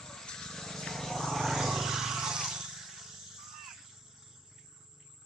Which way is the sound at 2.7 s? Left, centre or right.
Centre.